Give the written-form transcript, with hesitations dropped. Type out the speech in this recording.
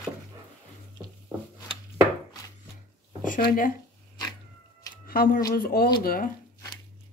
Şöyle hamurumuz oldu.